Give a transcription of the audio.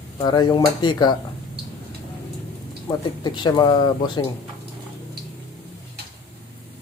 Para yung mantika matiktik siya mga bossing.